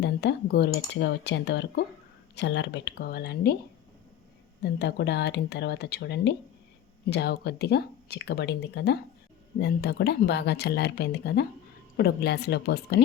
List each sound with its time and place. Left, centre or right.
0.0 s speech: left
4.6 s speech: left